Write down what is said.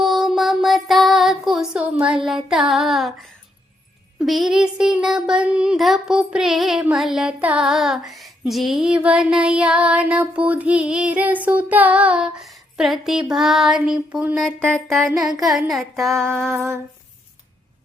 మమతా కుసుమలత, విరిసిన బంధపు ప్రేమలత, జీవనయానపు ధీరసుత, ప్రతిభా నిపుణత తన ఘనత.